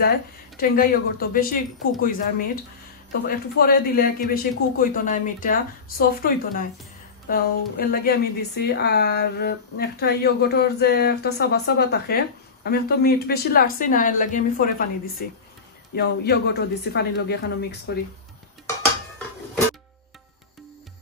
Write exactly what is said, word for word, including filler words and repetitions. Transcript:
যায় টেঙ্গা ইয়গট তো বেশি কুক হয়ে যায় মিট, তো একটু পরে দিলে কি বেশি কুক হইতো না, মিটটা সফট হইতো না, তো এর লাগে আমি দিছি। আর একটা ইয়গটর যে একটা সাবা সাবা থাকে, আমি একটা মিট বেশি লাড়ছি না, এর লাগে আমি পরে পানি দিছি, ইয়গটও দিছি পানির লগে এখানে মিক্স করি।